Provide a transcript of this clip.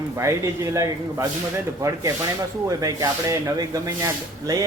YD જેવી લાગે, કેમ કે બાજુમાં થાય તો ભડકે. પણ એમાં શું હોય ભાઈ કે આપણે નવી ગમે ત્યાં લઈ.